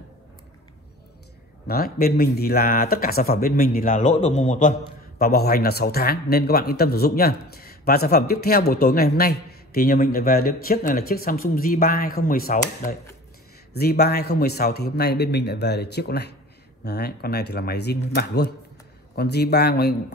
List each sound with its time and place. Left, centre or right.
1.7 s speech: left
13.7 s speech: left